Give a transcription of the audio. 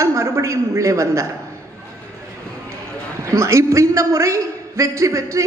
மறுபடியும் உள்ளே வந்தார். இந்த முறை வெற்றி பெற்று.